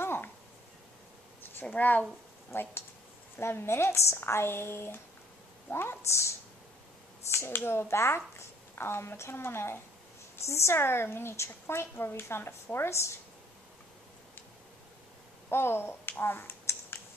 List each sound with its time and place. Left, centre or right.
0.0 s a sound: left
1.7 s speech: left
2.5 s a woman's voice: left
15.5 s speech: left